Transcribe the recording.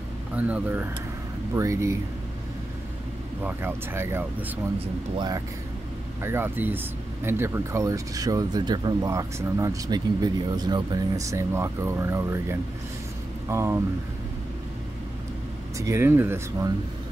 Another Brady lockout tagout. This one's in black. I got these in different colors to show that they're different locks, and I'm not just making videos and opening the same lock over and over again. To get into this one,